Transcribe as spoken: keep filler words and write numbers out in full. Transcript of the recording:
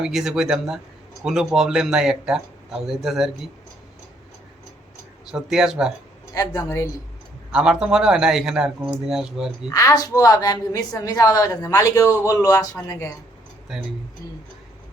আমি কিছু কইতাম না, কোনো প্রবলেম নাই একটা, তাও যাইতেছে আর কি। সত্যি আসবা? একদম রিয়েলি। আমার তো মনে হয় না এখানে আর কোনোদিন আসবো আর কি। আসবো আমি, আমি মিশা মিশা কথা বলতেছি না। মালিকেও বললো আসবার নাকি। তাই নাকি? হুম।